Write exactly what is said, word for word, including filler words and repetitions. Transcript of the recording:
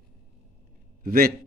Vite.